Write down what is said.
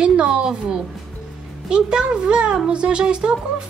De novo. Então vamos, eu já estou com